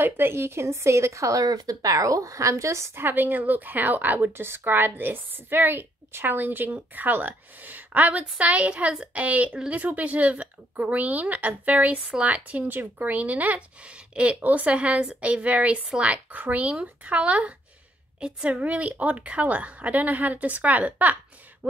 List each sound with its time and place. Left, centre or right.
0.0 s a woman's voice: right
1.4 s a woman's voice: right